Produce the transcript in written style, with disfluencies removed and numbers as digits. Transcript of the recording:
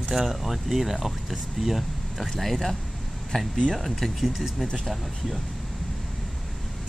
Und lebe auch das Bier. Doch leider kein Bier und kein Kind ist mehr in der Steiermark hier.